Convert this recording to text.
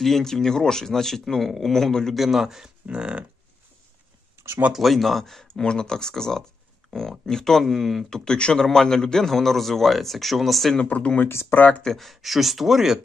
Клієнтів, ні грошей. Значить, ну, умовно, людина шмат лайна, можна так сказати. От. Ніхто, тобто, якщо нормальна людина, вона розвивається. Якщо вона сильно продумує якісь проекти, щось створює,